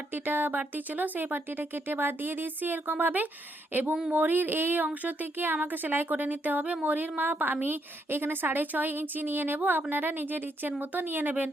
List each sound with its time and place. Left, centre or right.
0.1 s a woman's voice: right